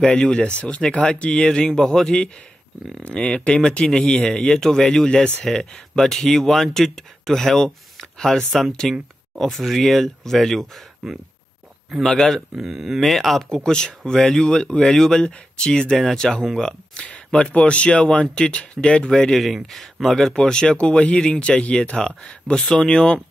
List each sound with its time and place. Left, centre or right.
0.0 s speech: centre
9.4 s speech: centre
12.0 s speech: centre
12.6 s speech: centre
17.5 s speech: left